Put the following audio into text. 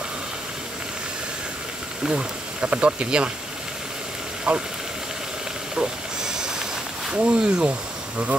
Ta padot ke dia ma. Au. Ui, oh.